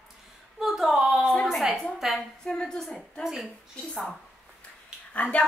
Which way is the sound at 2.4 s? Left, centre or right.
Centre.